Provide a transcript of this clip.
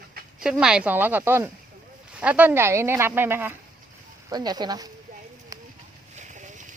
ชุดใหม่200กว่าต้น แล้วต้นใหญ่นี่ได้นับไหมคะ ต้นใหญ่คือนะ